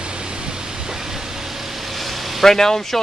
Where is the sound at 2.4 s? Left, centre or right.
Centre.